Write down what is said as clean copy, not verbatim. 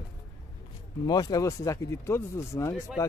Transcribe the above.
Mostra a vocês aqui de todos os ângulos para